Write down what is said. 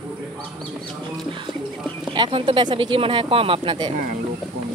এখন তো বেচা বিক্রি মনে হয় কম আপনাদের। হ্যাঁ, লোক কম।